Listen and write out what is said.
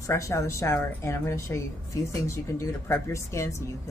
Fresh out of the shower, and I'm going to show you a few things you can do to prep your skin so you can